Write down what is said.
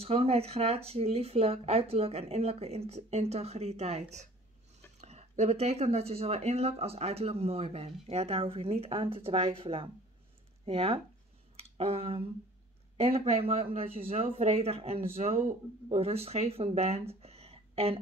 Schoonheid, gratie, lieflijk, uiterlijk en innerlijke integriteit. Dat betekent dat je zowel innerlijk als uiterlijk mooi bent. Ja, daar hoef je niet aan te twijfelen. Ja. Innerlijk ben je mooi omdat je zo vredig en zo rustgevend bent. En